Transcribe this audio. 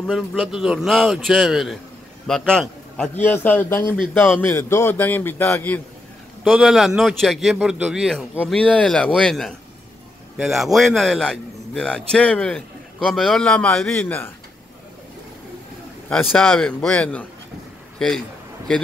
Comer un plato de hornado chévere, bacán. Aquí ya saben, están invitados, miren, todos están invitados aquí. Toda la noche aquí en Portoviejo, comida de la buena, de la buena, de la chévere, comedor La Madrina. Ya saben, bueno, que